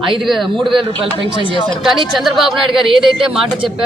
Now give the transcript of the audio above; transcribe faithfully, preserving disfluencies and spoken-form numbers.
ఐదు వే మూడు వేల రూపాయలు పెన్షన్ చేశారు. కానీ చంద్రబాబు నాయుడు గారు ఏదైతే మాట చెప్పారో.